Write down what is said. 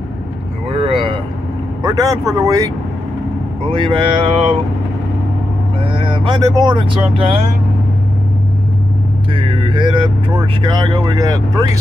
And we're done for the week. We'll leave out Monday morning sometime to head up towards Chicago. We got 3